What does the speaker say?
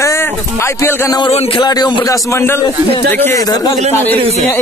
IPL का number 1 खिलाड़ी ओम प्रकाश मंडल, देखिए इधर।